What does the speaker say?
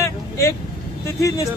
एक तिथि।